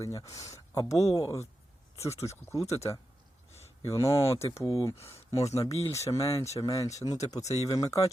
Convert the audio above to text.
Або цю штучку крутите, і воно, типу, можна більше, менше, менше. Ну, типу, це і вимикач.